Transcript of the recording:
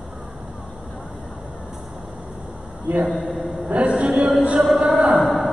Yeah. Best Junior Indonesia pertama.